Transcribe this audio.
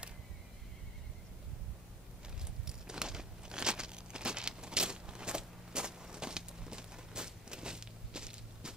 (no speech)